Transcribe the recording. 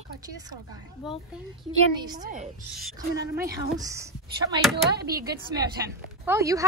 Got you this little guy. Well, thank you very And these much. Coming out of my house. Shut my door and be a good Samaritan. Well, you have.